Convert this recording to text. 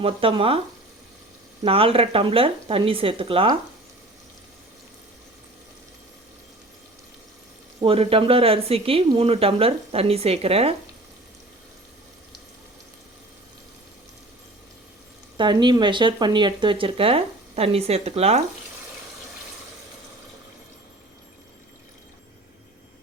மொத்தமாக 4.5 டம்ளர் தண்ணி சேர்த்துக்கலாம். ஒரு டம்ளர் அரிசிக்கு 3 டம்ளர் தண்ணி சேர்க்குறேன். தண்ணி மெஷர் பண்ணி எடுத்து வச்சுருக்கேன். தண்ணி சேர்த்துக்கலாம்.